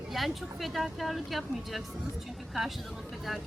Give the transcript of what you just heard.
Yani çok fedakarlık yapmayacaksınız çünkü karşıdan o fedakarlık.